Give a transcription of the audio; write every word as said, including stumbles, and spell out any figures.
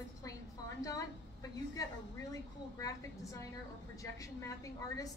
Plain fondant, but you get a really cool graphic designer or projection mapping artist.